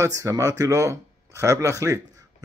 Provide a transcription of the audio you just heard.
ואמרתי לו, חייב להחליט.